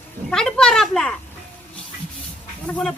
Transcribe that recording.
கடுப்பாறாப்ல. எனக்கு.